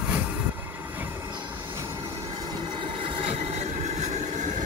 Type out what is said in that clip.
(no speech)